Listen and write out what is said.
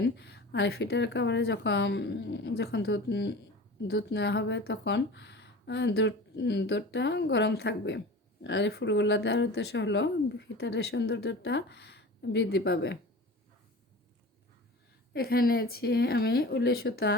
আর fitter কাভারে যখন যখন দুধ দুধ নেওয়া হবে তখন দুধটা গরম থাকবে। আর এই ফুলগুলো দেওয়ার উদ্দেশ্য হলো ফিটারের সৌন্দর্যটা বৃদ্ধি পাবে। এখানে নিয়েছি আমি উলের সুতা।